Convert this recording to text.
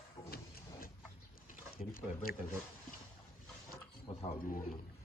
เห็นเปิดไว้แต่ก็ พอเฒ่าอยู่นะ